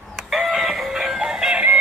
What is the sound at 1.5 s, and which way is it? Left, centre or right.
Synthetic singing, right.